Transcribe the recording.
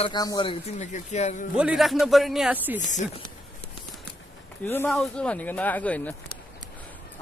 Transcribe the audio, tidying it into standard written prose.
काम गरेको तिमीले के बोलिराख्नु पर्यो नि आशिष। हिजो म आउँछु भनेको नआएको होइन।